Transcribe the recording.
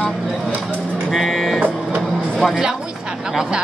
De... ¿Cuál era? La Wizard, la Wizard.